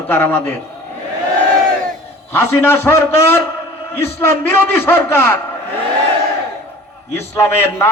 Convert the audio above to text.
আমাদের। হাসিনা সরকার ইসলাম বিরোধী সরকার, ইসলামের।